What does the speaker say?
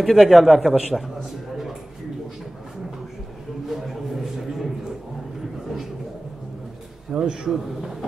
De geldi arkadaşlar. Yalnız şu.